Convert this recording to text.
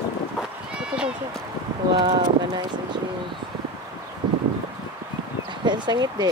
Ito ba siya? Wow, ka-nice ang jeans. Sangit de.